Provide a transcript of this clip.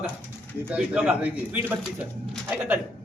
वीट बघा, वीट भट्टीचं आहे का तारीख?